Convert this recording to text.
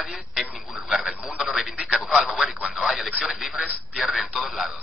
En ningún lugar del mundo lo reivindica como algo bueno y cuando hay elecciones libres, pierde en todos lados.